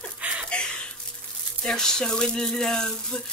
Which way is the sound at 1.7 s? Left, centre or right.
Centre.